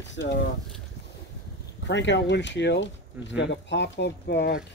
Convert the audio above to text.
It's a crank out windshield. It's got a pop-up